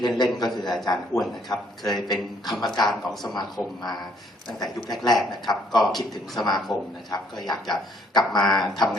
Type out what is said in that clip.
เล่นๆก็คืออาจารย์อ้วนนะครับ เคยเป็นกรรมการของสมาคมมาตั้งแต่ยุคแรกๆนะครับ ก็คิดถึงสมาคมนะครับ ก็อยากจะกลับมาทำ